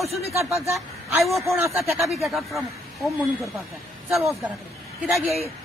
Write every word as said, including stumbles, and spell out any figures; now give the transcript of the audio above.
B काडपाक जाय. IO कोण आसा तेका B get out from home म्हणून करपाक जाय. चल वच घरा कडेन. कित्याक हे?